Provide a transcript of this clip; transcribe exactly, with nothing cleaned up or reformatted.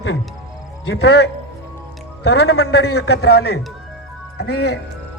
जिथे तरुण मंडळी एकत्र आले आणि.